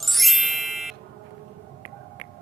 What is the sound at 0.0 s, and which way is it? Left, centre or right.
Music, centre.